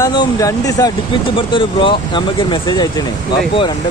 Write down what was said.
2 ദിവസം അടുപ്പിച്ച് ഇവിടുത്തെ ഒരു ബ്രോ നമുക്കൊരു മെസ്സേജ് അയച്ചേ. അപ്പോ രണ്ട്.